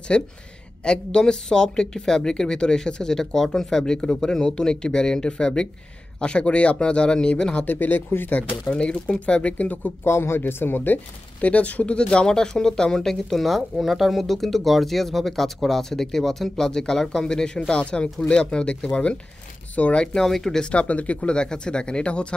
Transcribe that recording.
একদমই সফট একটি ফ্যাব্রিকের ভিতরে এসেছে, যেটা কটন ফ্যাব্রিকের উপরে নতুন একটি ভ্যারিয়েন্টের ফ্যাব্রিক। আশা করি আপনারা যারা নেবেন হাতে পেলে খুশি থাকবেন, কারণ এরকম ফ্যাব্রিক কিন্তু খুব কম হয় ড্রেসের মধ্যে। তো এটা শুধু যে জামাটা সুন্দর তেমনটা কিন্তু না, ওনাটার মধ্যেও কিন্তু গর্জিয়াসভাবে কাজ করা আছে, দেখতেই পাচ্ছেন। প্লাস যে কালার কম্বিনেশনটা আছে আমি খুললেই আপনারা দেখতে পারবেন। So right now আমি একটু ড্রেসটা আপনাদেরকে খুলে দেখাচ্ছি। দেখেন, এটা হচ্ছে